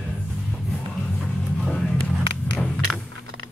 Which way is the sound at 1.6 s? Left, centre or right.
Centre.